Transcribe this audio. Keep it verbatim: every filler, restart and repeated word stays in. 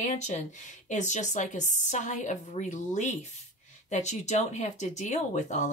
Expansion is just like a sigh of relief that you don't have to deal with all